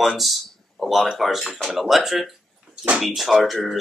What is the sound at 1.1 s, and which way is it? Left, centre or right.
Speech, centre.